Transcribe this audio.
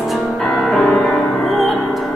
Und